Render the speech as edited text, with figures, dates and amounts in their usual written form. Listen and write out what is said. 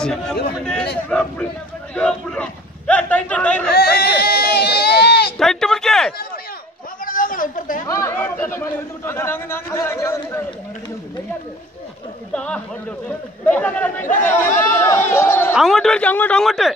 Tight പിടിക്കേ. അങ്ങോട്ട് വലിക്ക്, അങ്ങോട്ട് അങ്ങോട്ട്.